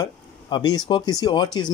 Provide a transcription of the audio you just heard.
अभी इसको किसी और चीज़।